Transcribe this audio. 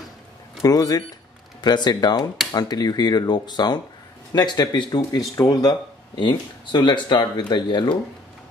Close it, press it down until you hear a lock sound. Next step is to install the ink. So let's start with the yellow.